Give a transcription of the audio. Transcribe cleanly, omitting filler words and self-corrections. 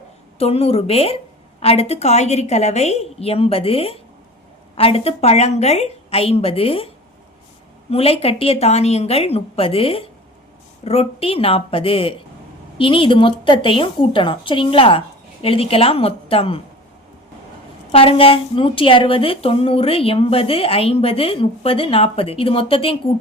90 பேர். அடுத்து காய்கறி கலவை 80, அடுத்து பழங்கள் 50, முளை கட்டிய தானியங்கள் 30, ரொட்டி 40. இனி இது மொத்தத்தையும் கூட்டணும். சரிங்களா? எழுதிக்கலாம் மொத்தம். பாருங்க, 160, 90, 80, 50, 30, 40. இது மொத்தத்தையும்.